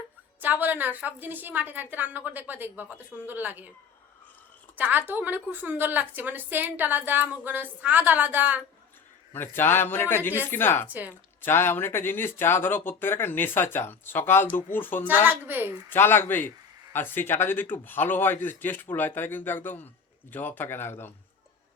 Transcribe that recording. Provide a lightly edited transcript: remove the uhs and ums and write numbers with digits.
চা বলে না, সব জিনিসই মাটির হাঁড়িতে রান্না করে দেখবা, দেখবা কত সুন্দর লাগে। চা তো মানে খুব সুন্দর লাগছে, মানে সেন্ট আলাদা, মানে স্বাদ আলাদা। মানে চা এমন একটা জিনিস কি না, চা এমন একটা জিনিস, চা ধরো প্রত্যেকের একটা নেশা, চা সকাল দুপুর সন্ধ্যা চা লাগবে, চা লাগবেই। আর সেই চাটা যদি একটু ভালো হয়, যদি টেস্টফুল হয়, তাহলে কিন্তু একদম জবাব থাকে না একদম।